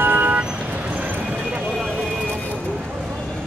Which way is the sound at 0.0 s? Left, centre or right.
Right.